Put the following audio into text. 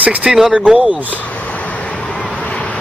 1,600 goals.